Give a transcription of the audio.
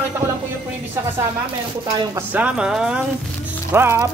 Pakita ko lang po yung previous sa kasama. Meron po tayong kasamang strap.